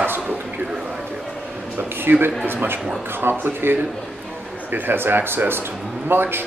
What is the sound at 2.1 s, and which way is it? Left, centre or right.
A man's voice, right.